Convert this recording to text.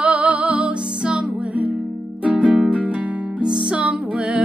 Oh, somewhere, somewhere.